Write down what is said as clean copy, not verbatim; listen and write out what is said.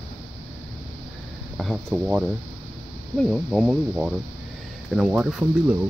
I have to water, you know, normally water, and I water from below.